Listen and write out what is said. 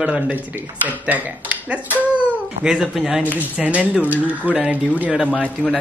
ഇവിടെ കണ്ടു വെച്ചിട്ട് സെറ്റാക്കാൻ. ഗൈസ്, അപ്പൊ ഞാനിത് ജനലിന്റെ ഉള്ളിൽ കൂടാണ് ഡ്യൂട്ടി അവിടെ മാറ്റി കൊണ്ട്.